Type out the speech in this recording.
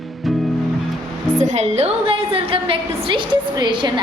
So hello guys, welcome back to Srishti's Creation.